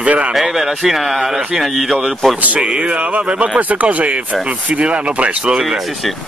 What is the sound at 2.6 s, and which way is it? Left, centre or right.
Speech, right.